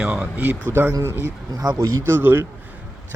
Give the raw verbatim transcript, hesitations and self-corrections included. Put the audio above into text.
이 부당하고 이득을.